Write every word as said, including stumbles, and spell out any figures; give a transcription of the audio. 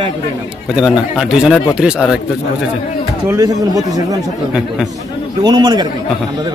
কইতে পারেন না। আর দুইজনের বত্রিশ আর একটা পঁচিশ। চল্লিশ একজন, বত্রিশ একজন, সত্তর অনুমান আর কি।